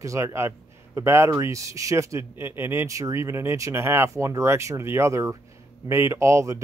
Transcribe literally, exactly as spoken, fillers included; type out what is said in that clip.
'Cause I, I the batteries shifted an inch or even an inch and a half one direction or the other made all the